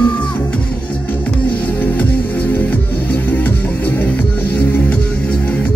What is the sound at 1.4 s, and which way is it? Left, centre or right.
Music, left.